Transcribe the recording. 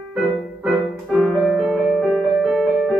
(no speech)